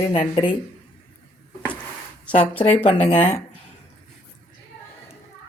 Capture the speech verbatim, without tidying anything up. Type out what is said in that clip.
நன்றி. சப்ஸ்கிரைப் பண்ணுங்கள்.